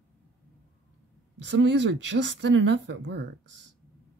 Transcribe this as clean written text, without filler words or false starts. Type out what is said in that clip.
Some of these are just thin enough it works.